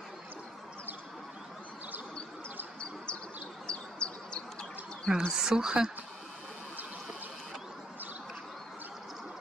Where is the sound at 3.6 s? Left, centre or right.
Left.